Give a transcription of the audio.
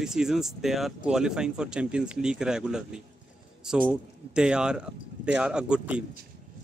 Seasons they are qualifying for Champions League regularly. So they are a good team.